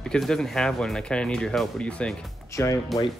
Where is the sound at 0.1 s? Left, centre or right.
Centre.